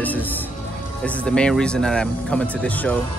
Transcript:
This is the main reason that I'm coming to this show.